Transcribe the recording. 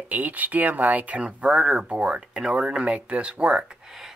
HDMI converter board in order to make this work.